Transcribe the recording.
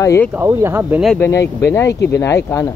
एक और यहाँ विनय, विनायक, विनय की विनायक आना।